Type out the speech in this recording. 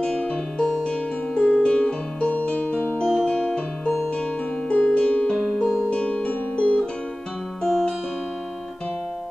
(no speech)